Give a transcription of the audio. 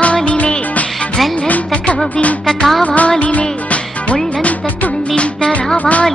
కావాలిలే, జల్లంత కవ్వింత కావాలిలే, ఒళ్ళంత తుళ్ళింత రావాలి.